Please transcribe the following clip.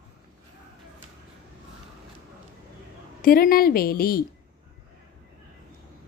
Tirunelveli.